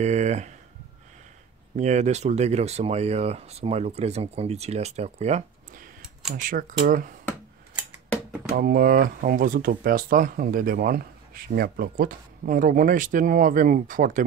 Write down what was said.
Mi-e destul de greu să mai lucrez în condițiile astea cu ea. Așa că am văzut-o pe asta în Dedeman și mi-a plăcut. În românește nu avem foarte